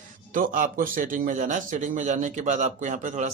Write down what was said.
तो आपको सेटिंग में जाना है। सेटिंग में जाने के बाद आपको यहाँ पे थोड़ा